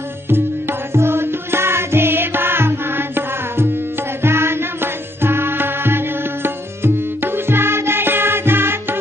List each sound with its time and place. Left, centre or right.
0.3 s music: right